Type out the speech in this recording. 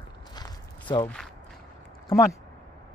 So, come on.